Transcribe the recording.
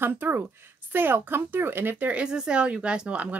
Come through. Sale, come through. And if there is a sale, you guys know I'm going